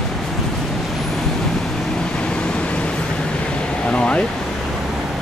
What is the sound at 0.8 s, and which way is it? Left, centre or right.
Vehicle, centre.